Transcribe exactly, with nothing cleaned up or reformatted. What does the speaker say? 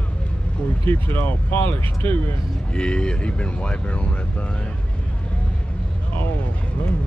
Well, he keeps it all polished too. Eh? Yeah, he been wiping on that thing. Oh,